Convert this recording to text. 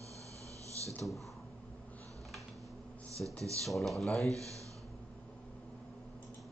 C'était où? C'était sur leur live.